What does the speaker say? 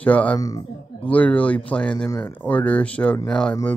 So I'm literally playing them in order. So now I move.